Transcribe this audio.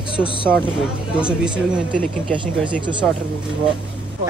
160 रुपये, 220 रुपये मिलते हैं, लेकिन cash and carry से 160 रुपये।